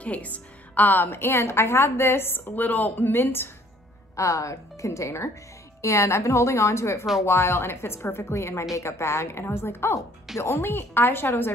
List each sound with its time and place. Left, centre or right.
0.0 s a woman's voice: left
2.5 s a woman's voice: left
4.2 s a woman's voice: left